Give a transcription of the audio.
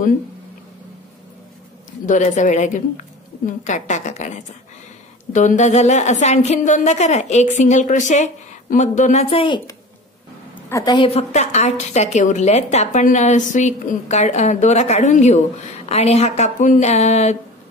दोऱ्याचा वेढा घेऊन टाका काढायचा. दोनदा झालं असं आणखीन दोनदा करा, एक सिंगल क्रोशे मग दोनाचा एक. आता हे फक्त 8 टाके उरले आहेत, तर आपण सुई दोरा काढून घेऊ आणि हा कापून.